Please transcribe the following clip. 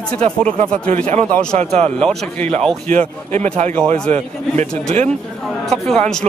Fotoknopf natürlich, An- und Ausschalter, Lautstärkeregler auch hier im Metallgehäuse mit drin. Kopfhöreranschluss.